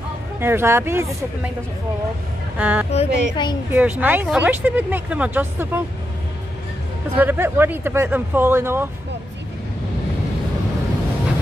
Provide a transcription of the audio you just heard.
There's Abby's. I just hope mine doesn't fall off. Here's mine. I wish they would make them adjustable, because we're a bit worried about them falling off.